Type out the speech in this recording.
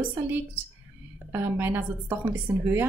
Liegt. Meiner sitzt doch ein bisschen höher.